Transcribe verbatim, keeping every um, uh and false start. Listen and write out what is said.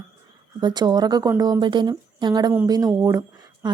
അപ്പോൾ ചോറൊക്കെ കൊണ്ടുപോകുമ്പോഴത്തേനും ഞങ്ങളുടെ മുമ്പിൽ നിന്ന് ഓടും.